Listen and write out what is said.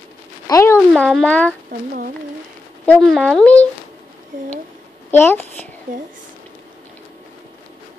Hello, Mama. I'm Mommy. Your mommy? Yeah. Yes. Yes.